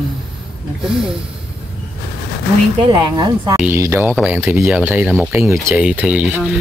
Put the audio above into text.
Mình tính đi. Nguyên cái làng ở sao? Thì đó các bạn, thì bây giờ mình thấy là một cái người chị thì.